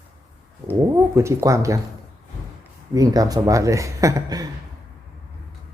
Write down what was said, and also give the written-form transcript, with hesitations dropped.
โอ้พื้นที่กว้างจัง วิ่งตามสบายเลย